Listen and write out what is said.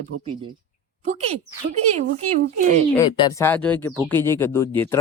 ભૂકી જોઈ? ભૂકી, ભૂકી, ભૂકી, ભૂકી. એ તાર સા જોઈ કે ભૂકી જોઈ કે દૂધ જોઈ?